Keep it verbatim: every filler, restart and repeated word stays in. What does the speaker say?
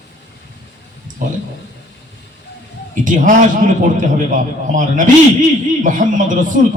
বলে ইতিহাসগুলো পড়তে হবে বাপ। আমার নবী মোহাম্মদ রসুল।